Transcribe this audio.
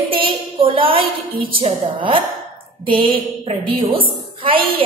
When they collide each other, they produce high